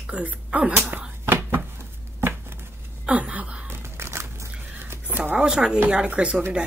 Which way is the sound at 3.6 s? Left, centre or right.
Right.